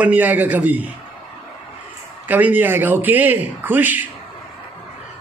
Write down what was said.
नहीं आएगा कभी, कभी नहीं आएगा। ओके, खुश?